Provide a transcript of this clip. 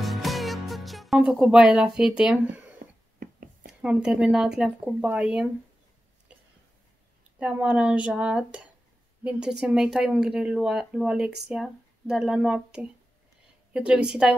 Am făcut baie la fete. Am terminat, le-am făcut baie. Le-am aranjat. Bine, trebuie să-mi mai tai unghiile lui Alexia, dar la noapte. Eu trebuie să-i tai.